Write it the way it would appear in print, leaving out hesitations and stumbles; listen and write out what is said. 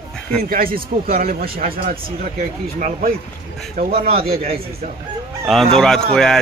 كاين عزيز كوكا اللي بغى شي حاجة، راه السيد راه كيجمع البيض، تا هو ناضي هاد عزيز. ندورو عند خويا.